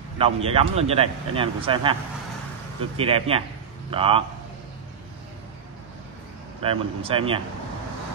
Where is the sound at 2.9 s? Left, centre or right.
Centre.